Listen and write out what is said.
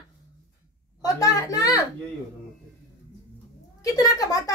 होता है ना? यही हो रहा। कितना कमाता?